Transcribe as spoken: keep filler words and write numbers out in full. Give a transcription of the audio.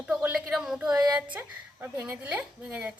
মুঠো করলে কিরম মুঠো হয়ে যাচ্ছে, আর ভেঙে দিলে ভেঙে যাচ্ছে।